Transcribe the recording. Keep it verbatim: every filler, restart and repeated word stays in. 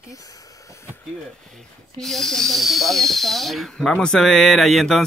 Sí, yo siento que aquí estaba. Vamos a ver ahí entonces.